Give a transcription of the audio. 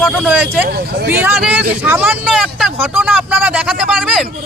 গঠন হয়েছে। বিহারের সামান্য একটা ঘটনা আপনারা দেখাতে পারবেন?